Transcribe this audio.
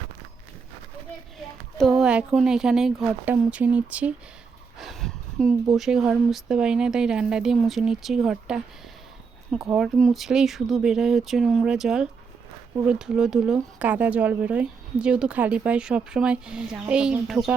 তো এখন এখানে ঘরটা মুছে নিচ্ছি। বসে ঘর মুছতে পারি না, তাই ডান্ডা দিয়ে মুছে নিচ্ছি ঘরটা। ঘর মুছলেই শুধু বেরোয় হচ্ছে নোংরা জল, পুরো ধুলো ধুলো কাদা জল বেরোয়। যেহেতু খালি পায়ে সবসময় এই ঢোকা।